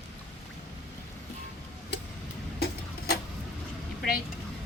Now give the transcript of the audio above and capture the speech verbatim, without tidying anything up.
ఇప్పుడైతే.